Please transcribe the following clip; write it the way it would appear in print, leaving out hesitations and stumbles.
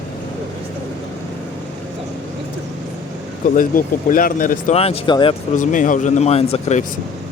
Колись був популярний ресторанчик, але я так розумію, його вже немає, він закрився.